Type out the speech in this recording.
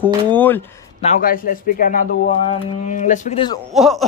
Cool. Now guys, let's pick another one. Let's pick this.